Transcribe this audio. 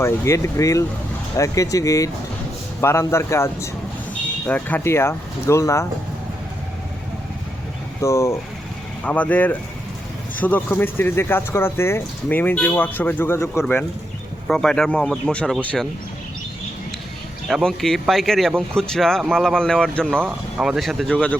হয়। Gate grill, কেচি gate, বারান্দার কাজ, খাটিয়া, দোলনা। তো আমাদের সুদক্ষ মিস্ত্রিদের কাজ করাতে মিম ইঞ্জিনিয়ারিং ওয়ার্কশপে যোগাযোগ করবেন, প্রোপাইটার মোহাম্মদ মোশাররফ হোসেন। এবং কি পাইকারি এবং খুচরা মালামাল নেওয়ার জন্য আমাদের সাথে যোগাযোগ।